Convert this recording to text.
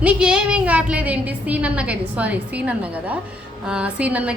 నీకు ఏమేం కావట్లేదు ఏంటి? సీన్ అన్నకైతే, సారీ సీన్ అన్న కదా, సీన్ అన్నకి.